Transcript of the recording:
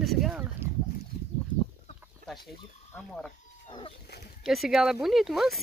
Esse galo. Tá cheio de amora. Esse galo é bonito, mansinho.